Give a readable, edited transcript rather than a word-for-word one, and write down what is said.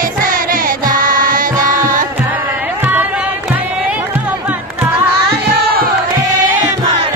सरदारा।